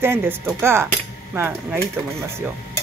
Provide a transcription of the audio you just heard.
テンレスとか、まあ、がいいと思いますよ。